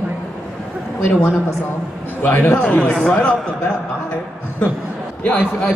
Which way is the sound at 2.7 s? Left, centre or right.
Centre.